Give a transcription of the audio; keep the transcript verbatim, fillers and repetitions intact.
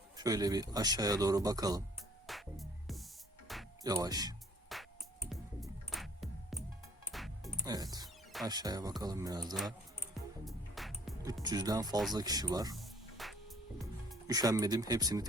Şöyle bir aşağıya doğru bakalım. Yavaş. Evet. Aşağıya bakalım biraz daha. üç yüzden fazla kişi var. Üşenmedim. Hepsini